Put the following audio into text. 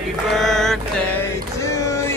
Happy birthday to